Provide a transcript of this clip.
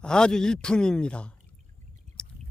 아주 일품입니다.